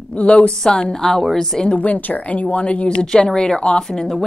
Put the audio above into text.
low sun hours in the winter and you want to use a generator often in the